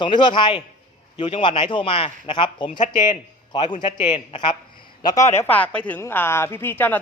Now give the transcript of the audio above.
ส่งได้ทั่วไทย อยู่จังหวัดไหนโทรมานะครับ ผมชัดเจน ขอให้คุณชัดเจนนะครับ แล้วก็เดี๋ยวฝากไปถึงพี่ๆเจ้าหน้า